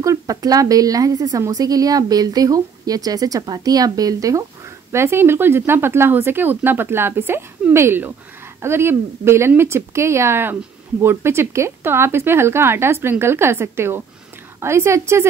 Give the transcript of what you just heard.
बिल्कुल पतला बेलना है, जैसे समोसे के लिए आप बेलते हो या जैसे चपाती आप बेलते हो वैसे ही बिल्कुल जितना पतला हो सके उतना पतला आप इसे बेल लो। अगर ये बेलन में चिपके या बोर्ड पे चिपके तो आप इस पर हल्का आटा स्प्रिंकल कर सकते हो और इसे अच्छे से।